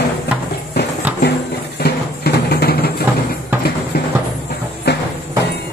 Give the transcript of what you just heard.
(no speech)